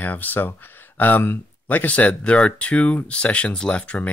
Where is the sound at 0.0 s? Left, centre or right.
Left.